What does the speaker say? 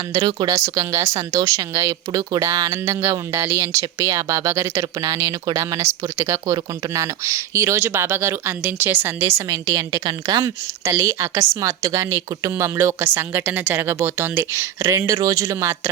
అందరూ కూడా సుఖంగా, సంతోషంగా, ఎప్పుడూ కూడా ఆనందంగా ఉండాలి అని చెప్పి ఆ బాబాగారి తరపున నేను కూడా మనస్ఫూర్తిగా కోరుకుంటున్నాను. ఈరోజు బాబాగారు అందించే సందేశం ఏంటి అంటే కనుక, తల్లి, అకస్మాత్తుగా నీ కుటుంబంలో ఒక సంఘటన జరగబోతోంది. 2 రోజులు మాత్రం.